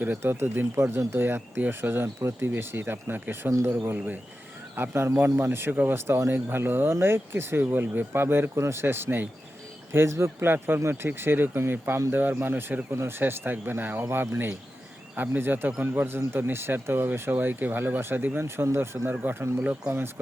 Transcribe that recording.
ততদিন পর্যন্ত আত্মীয় স্বজন প্রতিবেশী আপনাকে সুন্দর বলবে, আপনার মন মানসিক অবস্থা অনেক ভালো, অনেক কিছুই বলবে, পাবের কোনো শেষ নেই। ফেসবুক প্ল্যাটফর্মে ঠিক সেরকমই পাম দেওয়ার মানুষের কোনো শেষ থাকবে না, অভাব নেই। আপনি যতক্ষণ পর্যন্ত নিঃস্বার্থভাবে সবাইকে ভালোবাসা দিবেন, সুন্দর সুন্দর গঠনমূলক কমেন্টস।